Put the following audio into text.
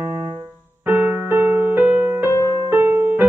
(no speech)